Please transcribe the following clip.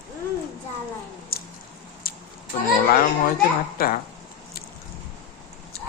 তো মোলায়েম হয়েছে ভাতটা।